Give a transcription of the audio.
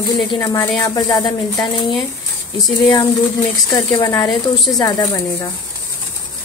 लेकिन हमारे यहाँ पर ज़्यादा मिलता नहीं है, इसीलिए हम दूध मिक्स करके बना रहे हैं, तो उससे ज़्यादा बनेगा।